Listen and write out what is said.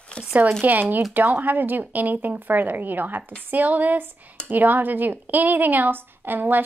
So again, you don't have to do anything further. You don't have to seal this. You don't have to do anything else unless